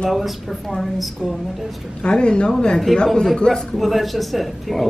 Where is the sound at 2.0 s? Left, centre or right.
Left.